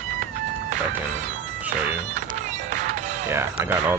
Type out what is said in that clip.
If I can show you. Yeah, I got all